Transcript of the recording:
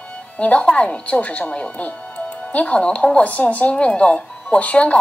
你的话语就是这么有力。你可能通过信心运动或宣告。